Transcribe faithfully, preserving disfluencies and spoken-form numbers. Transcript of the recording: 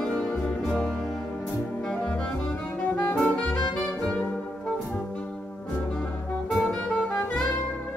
(no speech)